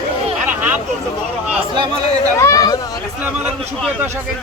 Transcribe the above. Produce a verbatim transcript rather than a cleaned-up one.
আসসালামু আলাইকুম, আসসালামু আলাইকুম সুপ্রিয় দর্শক।